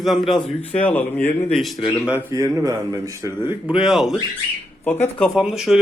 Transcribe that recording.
Yüzden biraz yükseğe alalım, yerini değiştirelim. Belki yerini beğenmemiştir dedik. Buraya aldık. Fakat kafamda şöyle